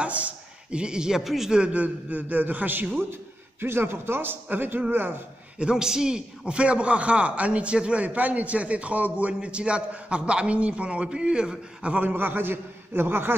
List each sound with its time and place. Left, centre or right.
0.7 s speech: centre
1.5 s a man's voice: right
5.6 s a man's voice: centre
11.8 s a man's voice: right